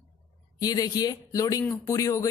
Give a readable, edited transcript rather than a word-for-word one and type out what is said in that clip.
ये देखिए लोडिंग पूरी हो गई।